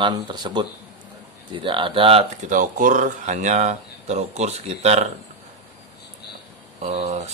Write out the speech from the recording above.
Tersebut tidak ada kita ukur, hanya terukur sekitar.